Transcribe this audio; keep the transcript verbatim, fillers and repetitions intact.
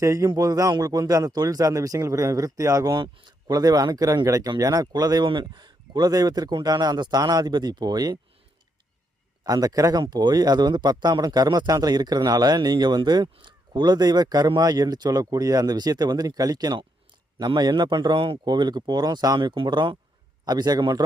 செய்யும்போது தான் உங்களுக்கு வந்து அந்த தொழில் சார்ந்த விஷயங்கள் விரு- விருத்தி ஆகும், குலதெய்வ அனுக்கிரகம் கிடைக்கும். ஏன்னா குலதெய்வம் குலதெய்வத்திற்கு உண்டான அந்த ஸ்தானாதிபதி போய் அந்த கிரகம் போய் அது வந்து பத்தாம் இடம் கர்மஸ்தானத்தில் இருக்கிறதுனால நீங்கள் வந்து குலதெய்வ கர்மா என்று சொல்லக்கூடிய அந்த விஷயத்தை வந்து நீங்கள் கழிக்கணும். நம்ம என்ன பண்ணுறோம்? கோவிலுக்கு போகிறோம், சாமி கும்பிட்றோம், அபிஷேகம் பண்ணுறோம்.